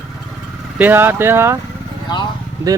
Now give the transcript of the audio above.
টেহা, টেহা। দে।